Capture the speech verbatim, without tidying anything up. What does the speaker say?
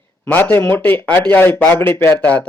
માથે મોટી આટિયાળી પાઘડી પહેરતા હતા.